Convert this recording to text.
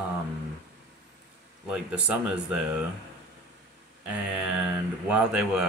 like the summers there, and while they were